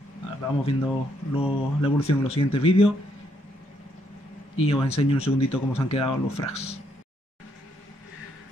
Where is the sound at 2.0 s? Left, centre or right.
Centre.